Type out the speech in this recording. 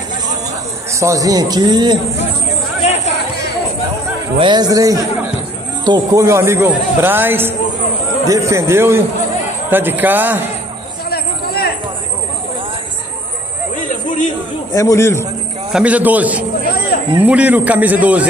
Sozinho aqui. Wesley. Tocou meu amigo Braz. Defendeu. Tá de cá. É Murilo. Camisa 12. Murilo, camisa 12.